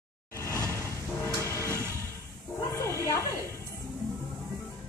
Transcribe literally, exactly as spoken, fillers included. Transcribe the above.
What's all the others?